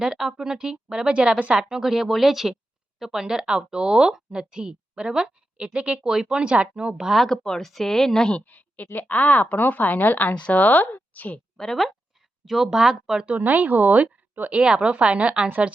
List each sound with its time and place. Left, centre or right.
0.0 s speech: centre
1.7 s speech: centre
7.1 s speech: centre
8.4 s a woman's voice: left
11.5 s speech: centre
12.5 s speech: centre
13.2 s speech: right
14.6 s a woman's voice: centre